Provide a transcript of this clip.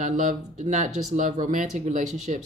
I love not just love romantic relationships.